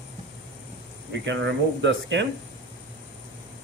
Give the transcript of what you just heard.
We can remove the skin.